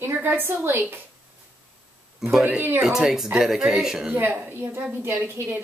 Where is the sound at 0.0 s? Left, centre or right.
Right.